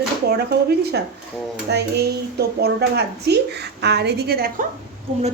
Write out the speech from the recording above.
একটু পরোটা খাবো বিদিশা, তাই এই তো পরোটা ভাজছি। আর এদিকে দেখো কুমড়ো।